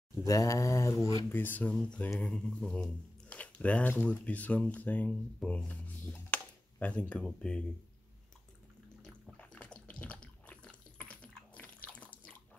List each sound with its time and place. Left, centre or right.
0.3 s speech: left
1.3 s speech: left
2.7 s a sound: centre
4.0 s speech: centre
5.7 s a sound: centre
7.2 s speech: centre
9.0 s bathtub: centre